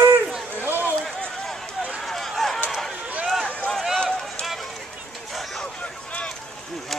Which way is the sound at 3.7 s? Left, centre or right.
Centre.